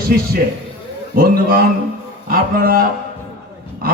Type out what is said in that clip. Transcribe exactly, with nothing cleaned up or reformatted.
শীর্ষে। বন্ধুগণ, আপনারা।